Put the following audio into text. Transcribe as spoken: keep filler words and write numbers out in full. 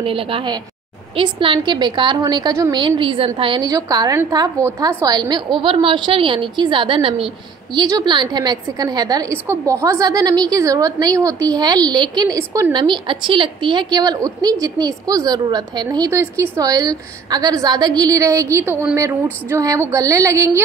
होने लगा है। इस प्लांट के बेकार होने का जो मेन रीज़न था, यानी जो कारण था, वो था सॉइल में ओवर मॉइस्चर, यानी कि ज़्यादा नमी। ये जो प्लांट है मैक्सिकन हैदर, इसको बहुत ज़्यादा नमी की ज़रूरत नहीं होती है, लेकिन इसको नमी अच्छी लगती है, केवल उतनी जितनी इसको ज़रूरत है। नहीं तो इसकी सॉइल अगर ज़्यादा गीली रहेगी तो उनमें रूट्स जो हैं वो गलने लगेंगी।